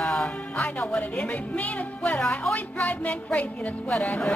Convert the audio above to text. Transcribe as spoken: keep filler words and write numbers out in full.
I know what it is. It's me in a sweater. I always drive men crazy in a sweater.